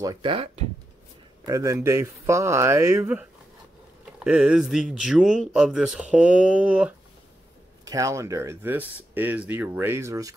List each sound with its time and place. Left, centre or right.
0.0 s speech: centre